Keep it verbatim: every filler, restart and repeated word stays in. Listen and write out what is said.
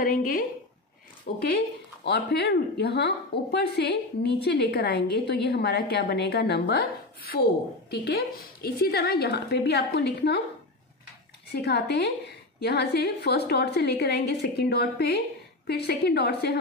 करेंगे, ओके, और फिर यहाँ ऊपर से नीचे लेकर आएंगे तो ये हमारा क्या बनेगा, नंबर फोर। ठीक है, इसी तरह यहाँ पे भी आपको लिखना सिखाते हैं। यहाँ से फर्स्ट डॉट से लेकर आएंगे सेकंड डॉट पे, फिर सेकंड डॉट से हम।